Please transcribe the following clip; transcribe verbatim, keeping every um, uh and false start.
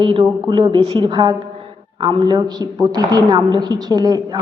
এই রোগগুলো বেশিরভাগ আমলকি, প্রতিদিন আমলকি খেলে।